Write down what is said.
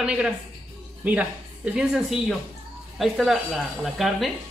Negra. Mira, es bien sencillo. Ahí está la carne.